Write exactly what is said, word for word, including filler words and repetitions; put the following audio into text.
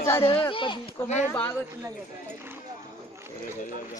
Sir కొమ్ము బాగా వచ్చిందని.